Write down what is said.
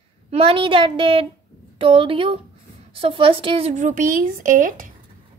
Money that they told you. So first is rupees 8.